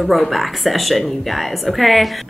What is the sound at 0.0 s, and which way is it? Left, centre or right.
A woman's voice, centre.